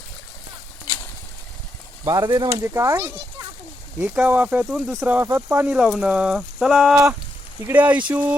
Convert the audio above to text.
बार देणं म्हणजे काय? एका वाफ्यातून दुसऱ्या वाफ्यात पाणी लावणं. चला इकडे आयुषू.